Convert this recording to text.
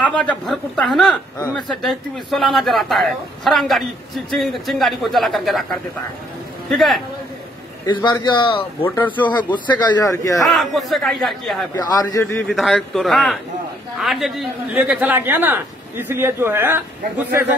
लावा जब भड़क उठता है ना, उनमें से दहकती हुई शोला नजर आता है, हर अंगारी चिंगारी को जला करके राख कर देता है। ठीक है। इस बार क्या वोटर जो है गुस्से का इजहार किया है? हाँ, गुस्से का इजहार किया है कि आरजेडी विधायक तो रहा। हाँ, आरजेडी लेके चला गया ना, इसलिए जो है गुस्से से।